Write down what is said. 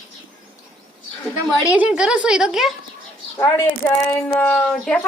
તો તમે વાડીએ જઈને કરો છો એ તો કે? વાડીએ જઈને. ઢેફા.